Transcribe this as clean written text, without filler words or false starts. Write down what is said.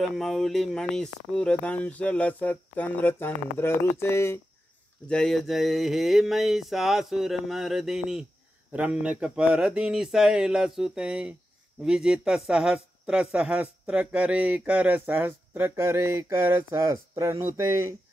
मौलिमणिस्फुरदंश लसच्चन्द्र चन्द्ररुचे। जय जय हे महिषासुरमर्दिनि रम्यकपर्दिनि शैलसुते। विजित सहस्र सहस्र करे कर सहस्र करे कर सहस्रनुते।